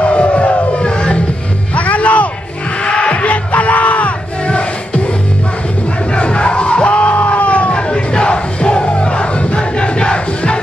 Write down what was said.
¡Hágalo! ¡Reviéntala! ¡Wow!